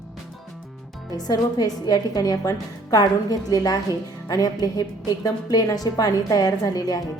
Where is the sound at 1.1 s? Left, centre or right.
Left.